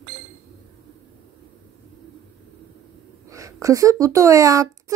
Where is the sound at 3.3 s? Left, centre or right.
Centre.